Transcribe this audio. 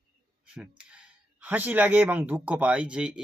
হাসি লাগে এবং দুঃখ পাই যে।